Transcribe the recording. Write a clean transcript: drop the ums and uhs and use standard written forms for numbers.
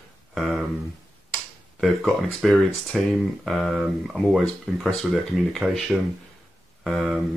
They've got an experienced team. I'm always impressed with their communication.